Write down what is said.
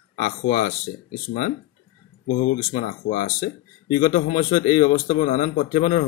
আসোঁৱাহ আছে, বহুবোৰ কিছুমান আসোঁৱাহ আছে। বিগত সময়ছোৱাত এই ব্যৱস্থাবোৰ নানান প্ৰত্যাহ্বানৰ।